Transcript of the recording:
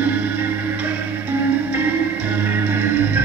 (no speech)